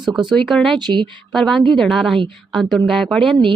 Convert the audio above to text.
सुखसोयी करण्याची परवानगी देणार नाही. अंतोन गायकवाड यांनी.